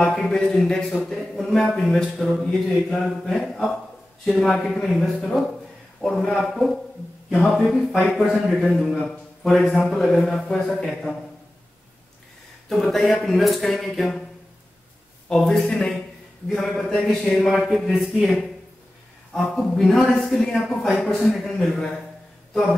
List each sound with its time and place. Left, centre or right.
0.0 s a man's voice: centre
12.6 s a man's voice: centre
15.2 s a man's voice: centre
22.5 s a sound: centre